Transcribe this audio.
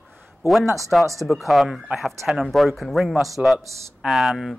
But when that starts to become, I have 10 unbroken ring muscle ups and